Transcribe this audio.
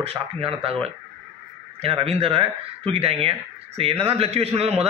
ஒரு ஷாக்கிங்கான தகவல். ஏன்னா ரவீந்தரை தூக்கிட்டாங்க. ஸோ என்ன தான் ஃப்ளக்சுவேஷன் பண்ணாலும்.